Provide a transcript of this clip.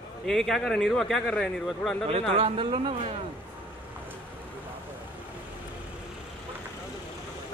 ये क्या कर रहे हैं निरुआ, क्या कर रहे हैं निरुआ? थोड़ा अंदर लेना। थोड़ा अंदर लो ना भाई।